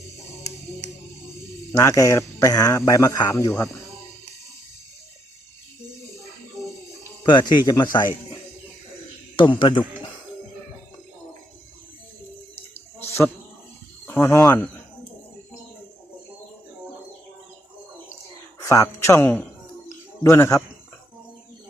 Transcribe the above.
น้าแกไปหาใบมะขามอยู่ครับ เพื่อที่จะมาใส่ ต้มปลาดุก สด ฮ้อนๆ ฝากช่อง ด้วยนะครับ